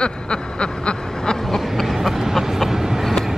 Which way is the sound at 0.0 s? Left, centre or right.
Left.